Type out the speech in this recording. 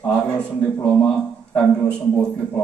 6 വർഷം ഡിപ്ലോമ, 2 വർഷം post diploma.